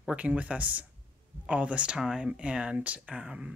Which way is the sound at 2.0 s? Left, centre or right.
Centre.